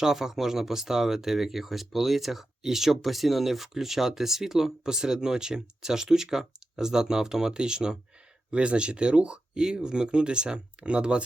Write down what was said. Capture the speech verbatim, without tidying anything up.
Шафах можна поставити, в якихось полицях. І щоб постійно не включати світло посеред ночі, ця штучка здатна автоматично визначити рух і вмикнутися на двадцять.